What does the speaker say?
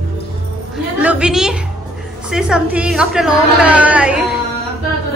Lubini, say something after long time.